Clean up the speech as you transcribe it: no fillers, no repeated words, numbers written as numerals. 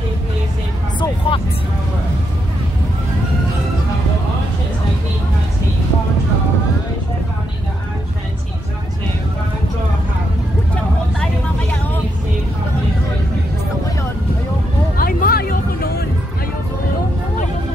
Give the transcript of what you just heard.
So hot! Diyan po tayo mamaya, oh. Gusto ko yun. Ayoko. Ay, ma, ayoko nun. Ayoko. Ayoko.